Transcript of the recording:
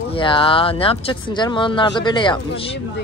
Ya ne yapacaksın canım, onlar da böyle yapmış.